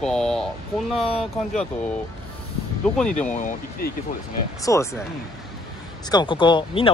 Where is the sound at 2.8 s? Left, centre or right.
Centre.